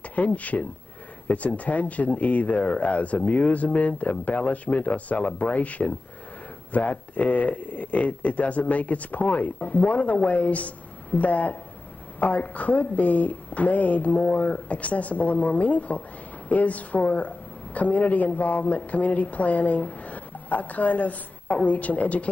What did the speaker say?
Intention. Its intention either as amusement, embellishment, or celebration, that it doesn't make its point. One of the ways that art could be made more accessible and more meaningful is for community involvement, community planning, a kind of outreach and education.